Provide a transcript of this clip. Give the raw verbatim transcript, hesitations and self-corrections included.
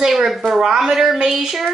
A barometer measure.